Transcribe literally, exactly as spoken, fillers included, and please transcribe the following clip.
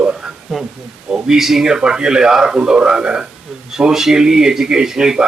வர்றாங்க. ம், ம். ஓபிசிங்கிற பட்டியலில் யாரை கொண்டு வர்றாங்க? Socially, educationally.